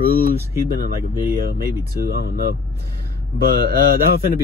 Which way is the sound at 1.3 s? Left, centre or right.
Right.